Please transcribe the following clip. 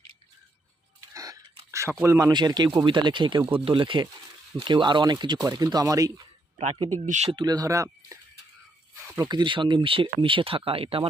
সকল মানুষের, কেউ কবিতা লেখে, কেউ গদ্য লেখে, কেউ আরও অনেক কিছু করে, কিন্তু আমার এই প্রাকৃতিক দৃশ্য তুলে ধরা, প্রকৃতির সঙ্গে মিশে মিশে থাকা, এটা আমার।